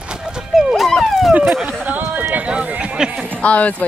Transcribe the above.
Oh, it was way